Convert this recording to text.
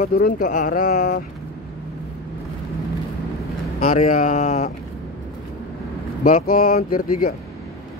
Turun ke arah area balkon tier 3.